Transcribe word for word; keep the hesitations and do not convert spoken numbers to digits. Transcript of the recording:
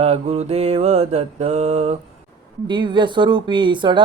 गुरुदेव दत्त. दिव्य स्वरूपी सडा.